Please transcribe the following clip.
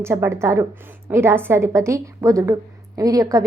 ఈ రాశ్యాధిపతి బుధుడు. వీరి యొక్క